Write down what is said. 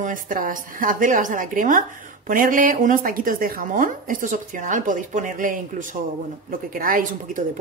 Nuestras acelgas a la crema, ponerle unos taquitos de jamón, esto es opcional, podéis ponerle incluso, bueno, lo que queráis, un poquito de